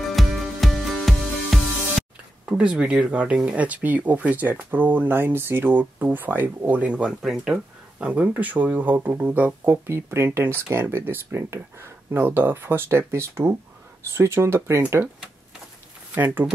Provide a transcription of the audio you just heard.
Today's video regarding HP OfficeJet Pro 9025 all-in-one printer. I'm going to show you how to do the copy, print and scan with this printer. Now the first step is to switch on the printer, and to do